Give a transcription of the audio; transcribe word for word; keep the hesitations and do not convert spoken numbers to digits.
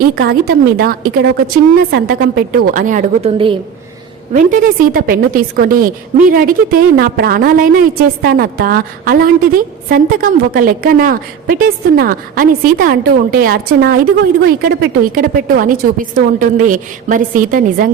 ఈ కాగితం మీద ఇక్కడ ఒక చిన్న సంతకం పెట్టు అని అడుగుతుంది. వెంటనే సీత పెన్ను తీసుకొని, మీరు అడిగితే నా ప్రాణాలైనా ఇచ్చేస్తానత్తా, అలాంటిది సంతకం ఒక లెక్కన పెట్టేస్తున్నా అని సీత అంటూ ఉంటే అర్చన ఇదిగో ఇదిగో ఇక్కడ పెట్టు ఇక్కడ పెట్టు అని చూపిస్తూ ఉంటుంది. మరి సీత నిజంగా.